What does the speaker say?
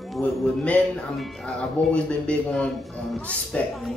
With men, I've always been big on respect. And